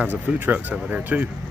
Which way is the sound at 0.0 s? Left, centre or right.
Right.